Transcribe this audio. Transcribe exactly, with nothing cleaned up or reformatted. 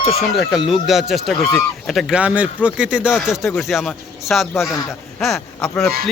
সুন্দর একটা লুক দেওয়ার চেষ্টা করছি, একটা গ্রামের প্রকৃতি দেওয়ার চেষ্টা করছি আমার ছাদ বাগানটা। হ্যাঁ, আপনারা।